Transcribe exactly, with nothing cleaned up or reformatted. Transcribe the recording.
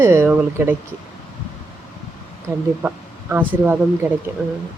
உங்களுக்கு கிடைக்கும். கண்டிப்பாக ஆசீர்வாதம் கிடைக்கும்.